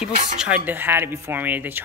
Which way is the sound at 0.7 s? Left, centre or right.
Centre.